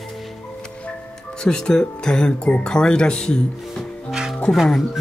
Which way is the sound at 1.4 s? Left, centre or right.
Centre.